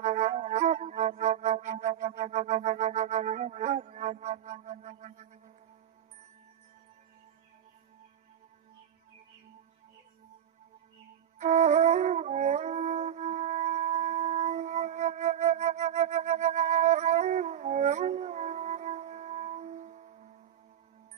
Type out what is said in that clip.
(no speech)